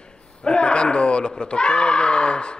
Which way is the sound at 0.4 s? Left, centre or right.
Left.